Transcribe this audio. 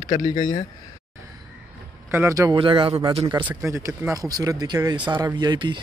कर ली गई हैं। कलर जब हो जाएगा आप इमेजिन कर सकते हैं कि कितना खूबसूरत दिखेगा ये सारा VIP।